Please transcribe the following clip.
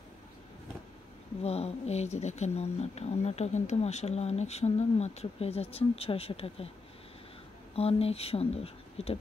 Wow, এই যে দেখেন ওড়নাটা, ওড়নাটাও কিন্তু মাশাআল্লাহ অনেক সুন্দর, মাত্র পেয়ে যাচ্ছেন 600 টাকায়, অনেক সুন্দর। এটা।